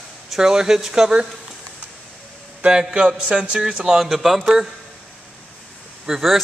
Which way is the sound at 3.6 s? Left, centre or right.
Centre.